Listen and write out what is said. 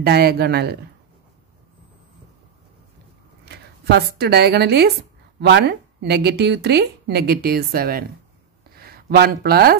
Diagonal. First diagonal is 1, -3, -7. 1 plus